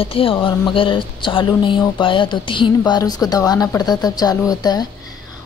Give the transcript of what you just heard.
थे और मगर चालू नहीं हो पाया, तो 3 बार उसको दबाना पड़ता तब चालू होता है।